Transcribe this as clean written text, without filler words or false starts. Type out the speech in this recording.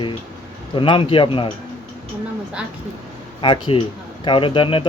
তো নাম কি আপনার? আমার নাম হচ্ছে আখি। আখি। কাউরে দেন নাই তো?